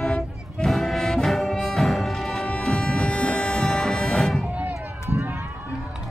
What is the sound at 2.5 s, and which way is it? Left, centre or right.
Music, centre.